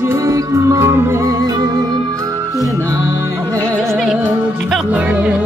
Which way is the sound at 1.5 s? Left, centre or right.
Right.